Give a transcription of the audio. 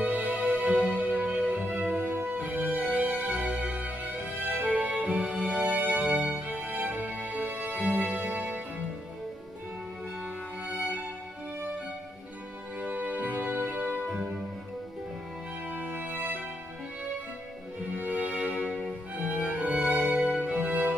(no speech)